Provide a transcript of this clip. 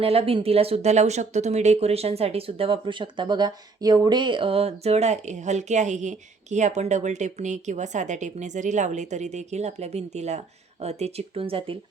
याला भिंतीला सुद्धा लावू शकतो, तुम्ही डेकोरेशनसाठी सुद्धा वापरू शकता. बघा एवढे जड आहे, हलके आहे हे की हे आपण डबल टेपने किंवा साध्या टेपने जरी लावले तरी देखील आपल्या भिंतीला ते चिकटून जातील.